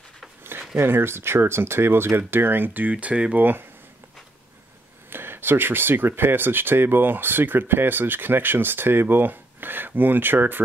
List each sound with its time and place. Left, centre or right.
0.4 s speech: right; by 3.4 s centre
5.1 s speech: right